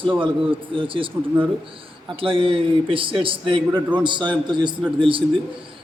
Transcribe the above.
వాళ్ళకు చేసుకుంటున్నారు. అట్లాగే పెస్టిసైడ్స్ స్ప్రే కూడా డ్రోన్స్ సాయంతో చేస్తున్నట్టు తెలిసింది.